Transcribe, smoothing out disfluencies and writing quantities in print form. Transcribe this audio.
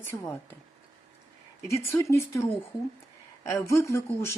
Працювати. Відсутність руху, виклику у